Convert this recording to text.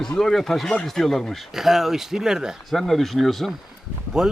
Sizi oraya taşımak istiyorlarmış. Ha, istiyorlar da. Sen ne düşünüyorsun?